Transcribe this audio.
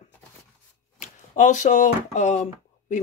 Also, we